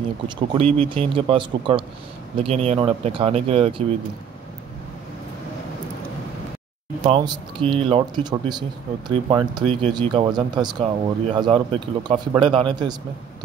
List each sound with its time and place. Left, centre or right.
0.6 s speech: right
7.1 s speech: centre